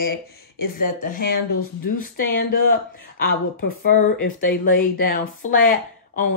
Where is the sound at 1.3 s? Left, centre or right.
Left.